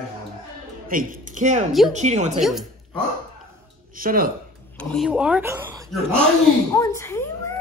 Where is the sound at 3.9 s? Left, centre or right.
Right.